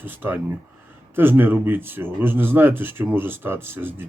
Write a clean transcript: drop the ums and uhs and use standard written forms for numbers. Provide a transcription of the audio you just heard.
Останню. Теж не робіть цього. Ви ж не знаєте, що може статися з дітьми.